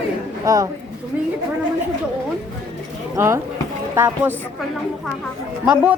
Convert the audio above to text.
Oh. Tumingit ba naman siya doon? Oh. Tapos, Kapal ng mukha ka. Mabuti.